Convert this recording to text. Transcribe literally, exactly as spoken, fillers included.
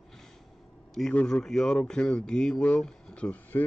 Eagles rookie auto, Kenneth Gainwell to fifty.